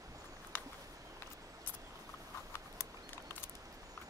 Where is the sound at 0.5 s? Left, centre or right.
Left.